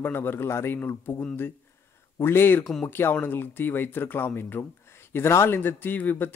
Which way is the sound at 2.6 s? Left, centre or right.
Centre.